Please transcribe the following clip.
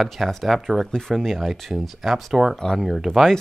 Podcast app directly from the iTunes App Store on your device.